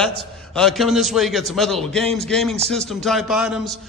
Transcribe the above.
Coming this way, you got some other little games, gaming system type items.